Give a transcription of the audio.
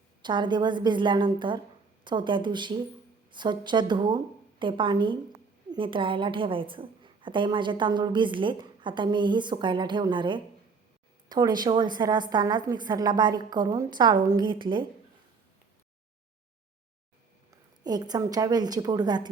4 दिवस भिजल्यानंतर चौथ्या दिवशी स्वच्छ धुवून ते पाणी नितळायला ठेवायचं. आता हे माझे तांदूळ भिजलेत, आता मी ही सुकायला ठेवणार आहे. थोडेसे ओलसर असतानाच मिक्सरला बारीक करून चाळून घेतले. 1 चमचा वेलची पूड घातली.